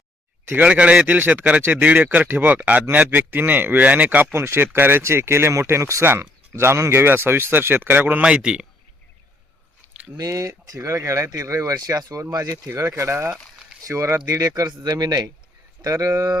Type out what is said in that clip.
थिगळखेडा येथील शेतकऱ्याचे 1.5 एकर ठिबक अज्ञात व्यक्तीने विळ्याने कापून शेतकऱ्याचे केले मोठे नुकसान. जाणून घेऊया सविस्तर शेतकऱ्याकडून माहिती. मी थिगळखेडा येथील रहिवासी असून माझी थिगळखेडा शिवारात 1.5 एकर जमीन आहे. तर.